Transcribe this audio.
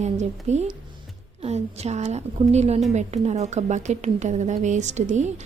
అని చెప్పి చాలా కుండీలోనే పెట్టున్నారు. ఒక బకెట్ ఉంటుంది కదా వేస్ట్ది.